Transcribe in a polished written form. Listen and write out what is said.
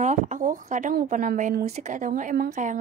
Maaf, aku kadang lupa nambahin musik atau enggak emang kayak.